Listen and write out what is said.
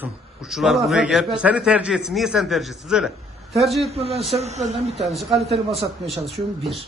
Vallahi Kuşçular buraya kardeş, gelip seni tercih etsin. Niye sen tercih etsin? Söyle. Tercih etmemenin sebeplerinden bir tanesi kaliteli mal satmaya çalışıyorum bir.